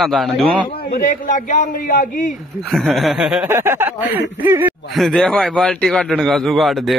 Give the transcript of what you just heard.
दान दूं। ब्रेक लग गया, आंगली आ गई। देख भाई, बाल्टी काटण का जुगाड़ देख।